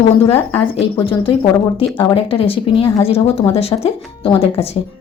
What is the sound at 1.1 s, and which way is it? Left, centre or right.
Speech, centre.